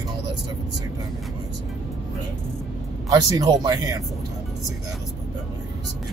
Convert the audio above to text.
And all that stuff at the same time anyway. So. Right. I've seen Hold My Hand 4 times. Let's see that. Let's put it that way. So.